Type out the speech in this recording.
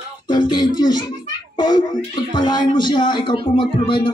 38 years old, pagpalain mo siya, ikaw po mag-provide ng